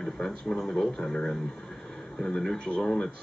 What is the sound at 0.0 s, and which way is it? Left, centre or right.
Speech, centre.